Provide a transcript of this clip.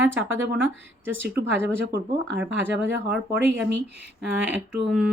চাপা দেবো না, জাস্ট একটু ভাজা ভাজা করব। আর ভাজা ভাজা হওয়ার পরেই আমি একটু।